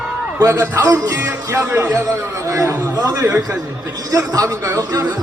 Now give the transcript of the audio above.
뭐 약간 다음 기회에 기약을 이어가면 약간 이런 건가? 오늘 여기까지. 2절은 다음인가요? 2절은.